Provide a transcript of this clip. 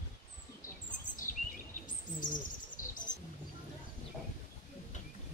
(no speech)